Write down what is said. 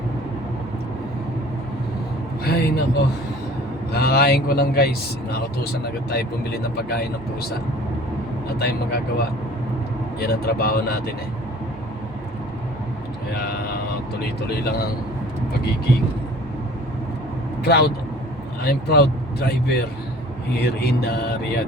Ay nako. Kakakain ko lang, guys. Nautusan agad tayo bumili ng pagkain ng pusa. Wala tayong magagawa. Yan ang trabaho natin eh. Kaya tuloy-tuloy lang ang pagiging proud. I'm proud driver here in Riyadh.